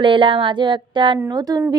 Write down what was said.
এলাম আজও একটা নতুন।